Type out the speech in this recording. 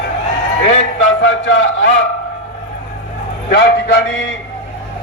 एक तासाच्या आत त्या ठिकाणी.